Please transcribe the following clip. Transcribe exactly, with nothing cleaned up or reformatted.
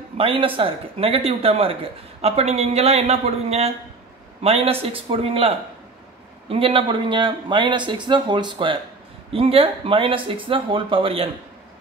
மைனஸாக இருக்குது, நெகட்டிவ் டேர்மாக இருக்குது. அப்போ நீங்கள் இங்கெல்லாம் என்ன போடுவீங்க? மைனஸ் எக்ஸ் போடுவீங்களா? இங்கே என்ன போடுவீங்க? Minus x the whole square. இங்கே minus x the whole power n.